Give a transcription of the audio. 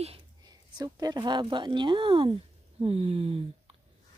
Super haba niyan.